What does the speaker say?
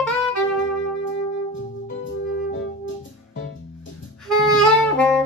(no speech)